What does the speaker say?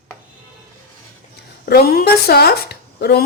ரொம்ப சாஃப்ட், ரொம்ப.